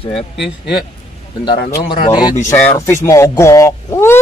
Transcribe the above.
Servis, ya. Bentaran doang pernah. Baru di servis mogok.